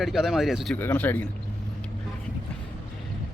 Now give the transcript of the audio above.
അടിക്കും, അതേമാതിരി switch connection അടിക്കുന്നത്.